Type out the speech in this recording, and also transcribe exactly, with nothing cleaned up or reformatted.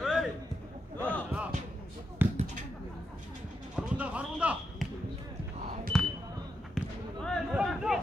바로 온다, 바로 온다.